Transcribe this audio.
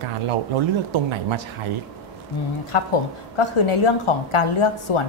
การเราเลือกตรงไหนมาใช้ ครับผมก็คือในเรื่องของการเลือกส่วน